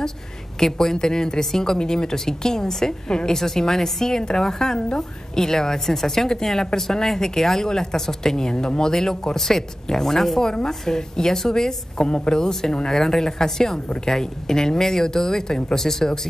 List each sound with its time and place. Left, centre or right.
0.6 s a woman's voice: centre
10.4 s a woman's voice: left